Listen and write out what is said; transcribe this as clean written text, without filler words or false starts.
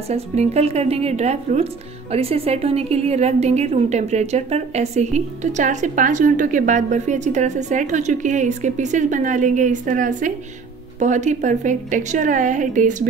सा स्प्रिंकल कर देंगे ड्राई फ्रूट्स और इसे सेट होने के लिए रख देंगे रूम टेम्परेचर पर ऐसे ही। तो 4 से 5 घंटों के बाद बर्फ़ी अच्छी तरह से सेट हो चुकी है। इसके पीसेस बना लेंगे इस तरह से। बहुत ही परफेक्ट टेक्सचर आया है, टेस्ट भी।